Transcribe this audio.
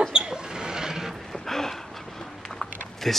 This